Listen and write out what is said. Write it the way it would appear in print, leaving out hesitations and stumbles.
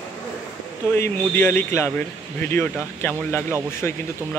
তো এই মুদিয়ালি ক্লাবের ভিডিওটা কেমন লাগলো অবশ্যই কিন্তু তোমরা